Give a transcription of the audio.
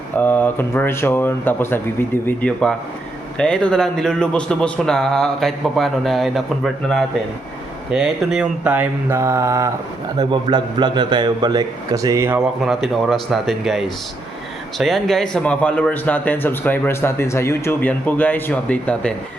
Conversion, tapos nagvi-video-video pa. Kaya ito na lang, nilulubos-lubos ko na kahit papaano na na-convert na natin. Kaya ito na yung time na nagba-vlog-vlog na tayo balik kasi hawak na natin oras natin, guys. So yan guys, sa mga followers natin, subscribers natin sa YouTube, yan po guys yung update natin.